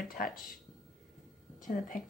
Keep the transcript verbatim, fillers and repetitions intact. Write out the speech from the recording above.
Touch to the picture.